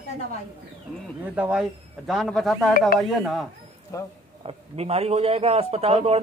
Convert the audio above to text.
ये दवाई जान बचाता है, दवाई है ना। बीमारी हो जाएगा अस्पताल दौड़।